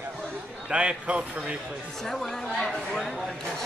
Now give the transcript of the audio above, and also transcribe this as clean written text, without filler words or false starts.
Diet Coke for me, please. Is that what I want ordered? I guess.